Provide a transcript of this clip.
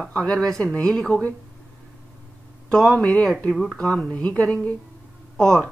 अगर वैसे नहीं लिखोगे तो मेरे एट्रीब्यूट काम नहीं करेंगे। और।